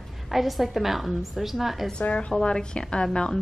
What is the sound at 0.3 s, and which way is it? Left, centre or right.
A man's voice, centre.